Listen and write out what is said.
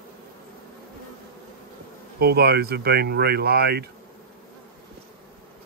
All those have been relaid.